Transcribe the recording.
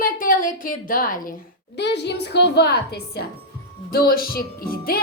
Метелики далі. Де ж їм сховатися? Дощик йде.